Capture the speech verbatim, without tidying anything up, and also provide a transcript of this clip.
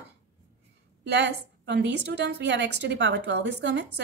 Plus, from these two terms we have x to the power twelve is common. So